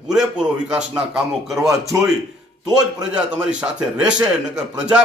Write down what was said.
પૂરેપૂરો વિકાસના કામો કરવા જોઈએ, તો જ પ્રજા તમારી સાથે રહેશે, નકર પ્રજા.